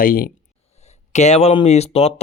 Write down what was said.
కేవలం ఈ స్తోత్ర.